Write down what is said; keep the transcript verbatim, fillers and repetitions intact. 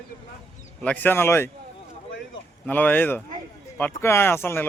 లక్ష నలభై నలభై ఐదు పట్టుకో అసలు నిలవ.